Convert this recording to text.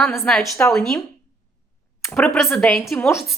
Не знаю, читали, ні. При президенті можуть.